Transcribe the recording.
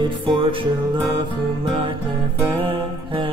For true love who might never.